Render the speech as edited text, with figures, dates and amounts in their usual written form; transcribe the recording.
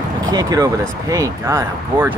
I can't get over this paint. God, how gorgeous.